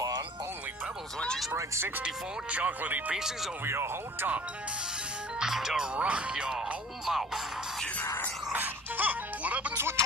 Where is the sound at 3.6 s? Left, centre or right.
Right.